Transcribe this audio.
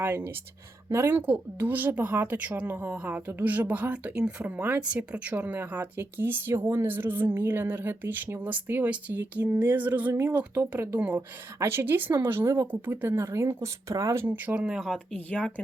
Реальність. На ринку дуже багато чорного агату, дуже багато інформації про чорний агат, якісь його незрозумілі енергетичні властивості, які незрозуміло хто придумав. А чи дійсно можливо купити на ринку справжній чорний агат і як він